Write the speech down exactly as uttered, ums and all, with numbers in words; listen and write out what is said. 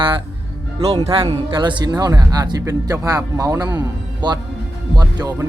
โล่งทั้งกาฬสินธุ์เฮาเนี่ยอาจสิเป็นเจ้าภาพเหมานำบอสบอสโจเพิ่น.